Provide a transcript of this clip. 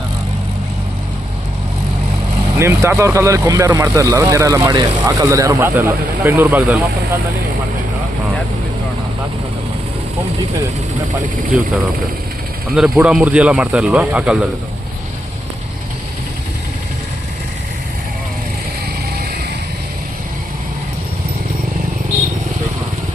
ನಿಮ್ಮ ತಾತ ಅವ್ರ ಕಾಲದಲ್ಲಿ ಕೊಂಬೆ ಯಾರು ಮಾಡ್ತಾ ಇಲ್ಲ, ನೇರ ಎಲ್ಲ ಮಾಡಿ ಆ ಕಾಲದಲ್ಲಿ ಯಾರು ಮಾಡ್ತಾ ಇಲ್ಲ ಬೆಂಗಳೂರು ಭಾಗದಲ್ಲಿ? ನಮ್ಮ ಅಪ್ಪನ ಕಾಲದಲ್ಲಿ ಮಾಡ್ತಾ ಇದ್ರು. ತಾತನ ಕಾಲದಲ್ಲಿ ಮಾಡ್ತಾ ಇದ್ರು. ಕೊಂಬು ಜೀತ ಇದೆ ಸುಮ್ಮನೆ ಪಾಲಿಕೆ. ಜೀವಿತಾರೆ, ಓಕೆ. ಅಂದರೆ ಬುಡ ಮುರ್ದಿ ಎಲ್ಲ ಮಾಡ್ತಾ ಇಲ್ವಾ ಆ ಕಾಲದಲ್ಲಿ?